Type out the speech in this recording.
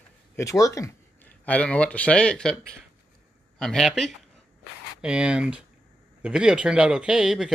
It's working. I don't know what to say except I'm happy. And the video turned out okay because